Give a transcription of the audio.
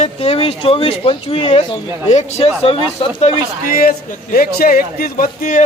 23, 24, 25, 126, 27, 30, 131, 32.